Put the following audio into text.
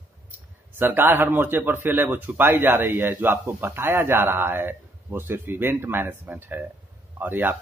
सरकार हर मोर्चे पर फेल है, वो छुपाई जा रही है। जो आपको बताया जा रहा है वो सिर्फ इवेंट मैनेजमेंट है और ये आप।